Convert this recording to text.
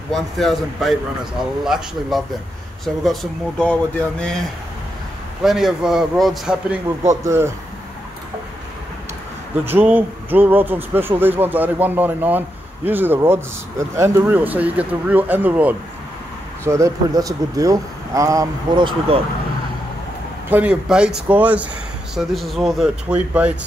1,000 bait runners. I actually love them. So we've got some more Daiwa down there. Plenty of rods happening. We've got the dual rods on special. These ones are only $1.99. Usually the rods and the reel, so you get the reel and the rod. So they're pretty. That's a good deal. What else we got? Plenty of baits, guys. So this is all the tweed baits.